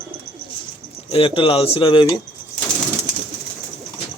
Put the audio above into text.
এই একটা লালশিরা বেবি।